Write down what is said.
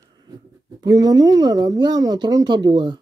Primo numero abbiamo 32.